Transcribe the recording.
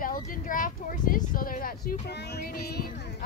Belgian draft horses, so they're that super pretty,